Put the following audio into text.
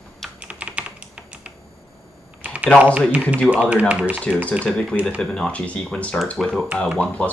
It also, you can do other numbers too. So typically the Fibonacci sequence starts with 1 plus